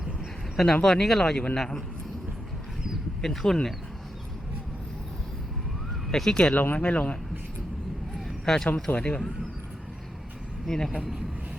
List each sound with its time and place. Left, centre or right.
0.5 s speech: centre
3.2 s speech: centre
6.1 s speech: centre
6.5 s speech: left
6.7 s speech: left
8.4 s speech: centre
9.0 s speech: left
10.7 s speech: centre